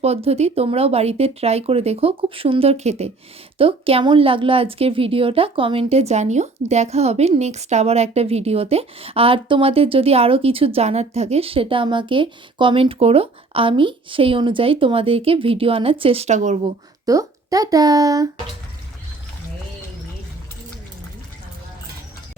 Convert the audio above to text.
পদ্ধতি, তোমরাও বাড়িতে ট্রাই করে দেখো, খুব সুন্দর খেতে। তো কেমন লাগলো আজকের ভিডিওটা কমেন্টে জানিও। দেখা হবে নেক্সট আবার একটা ভিডিওতে। আর তোমাদের যদি আরও কিছু জানার থাকে সেটা আমাকে কমেন্ট করো, আমি সেই অনুযায়ী তোমাদেরকে ভিডিও আনার চেষ্টা করব। তো টাটা।